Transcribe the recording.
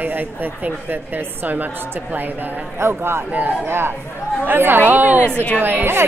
I think that there's so much to play there. Oh God. Yeah. That's a whole situation. Yeah,